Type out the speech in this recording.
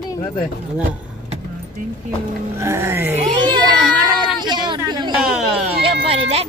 Ano te? Ana. Thank you. Ay. Iya, ba.